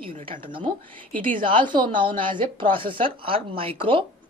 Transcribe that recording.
Unit అంటున్నాము. It is also known as a processor or micro.